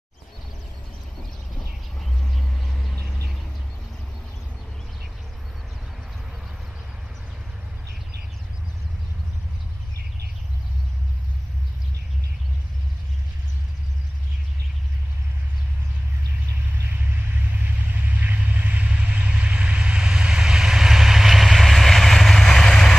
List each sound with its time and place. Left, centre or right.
2.0 s vehicle: centre
3.0 s vehicle: left
17.6 s vehicle: right; by 22.9 s centre